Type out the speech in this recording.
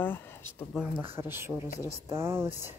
Чтобы она хорошо разрасталась.